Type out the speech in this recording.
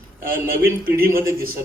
नवीन पिढीमध्ये दिसत.